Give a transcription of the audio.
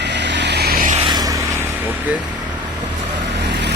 Okay.